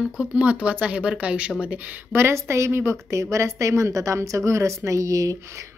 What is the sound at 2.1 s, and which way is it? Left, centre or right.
Speech, right.